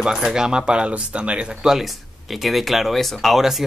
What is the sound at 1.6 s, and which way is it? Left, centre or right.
Speech, centre.